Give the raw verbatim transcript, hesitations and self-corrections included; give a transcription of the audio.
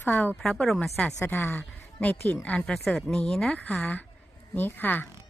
เฝ้าพระบรมศาสดาในถิ่นอันประเสริฐนี้นะคะ นี่ค่ะ